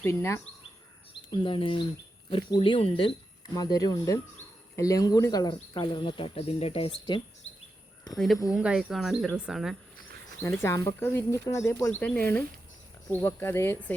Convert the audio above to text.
പിന്നെ എന്താണ്, ഒരു പുളിയുണ്ട്, മധുരമുണ്ട്, എല്ലാം കൂടി കലർന്നിട്ടാട്ടോ ഇതിന്റെ ടേസ്റ്റ്. അതിന്റെ പൂവും കായൊക്കെ കാണാൻ നല്ല രസമാണ്. നല്ല ചാമ്പക്ക വിരിഞ്ഞിരിക്കുന്ന അതേപോലെ തന്നെയാണ് പൂവൊക്കെ അതേ.